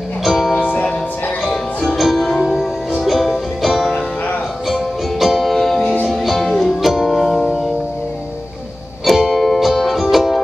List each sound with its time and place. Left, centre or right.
0.2 s music: centre
0.6 s music: left
2.0 s music: centre
9.0 s music: centre